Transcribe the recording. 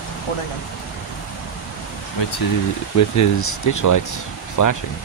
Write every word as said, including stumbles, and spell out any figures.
Hold on. With his, with his ditch lights flashing.